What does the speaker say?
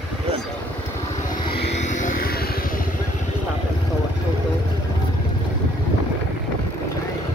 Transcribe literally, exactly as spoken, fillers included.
Stop and for a photo.